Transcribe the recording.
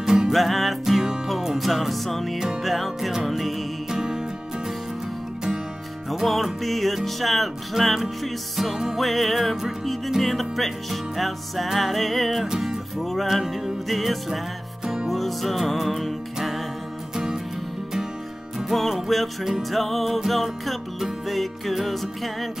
Write a few poems on a sunny balcony. I wanna be a child climbing trees somewhere, breathing in the fresh outside air, before I knew this life was unkind. I want a well-trained dog on a couple of acres, a kind.